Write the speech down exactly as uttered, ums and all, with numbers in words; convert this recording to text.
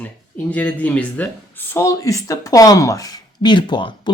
İncelediğimizde sol üstte puan var. bir puan.